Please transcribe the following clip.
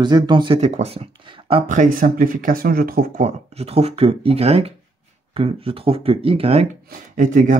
Z dans cette équation. Après simplification, je trouve quoi? Je trouve que Y est égal.